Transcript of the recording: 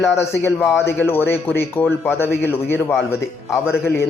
அரசியல்வாதிகள் ஒரே குறிக்கோள் பதவியில் உயிர் வாழ்வது. அவர்கள்.